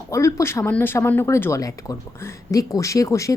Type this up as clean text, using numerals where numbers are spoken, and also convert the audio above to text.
অল্প সামান্য সামান্য করে জল অ্যাড করব, দিয়ে কষিয়ে কষিয়ে।